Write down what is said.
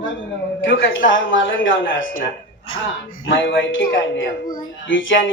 तू कटला हा मालन गावना असणार. माय वायकी काढणे हिच्या.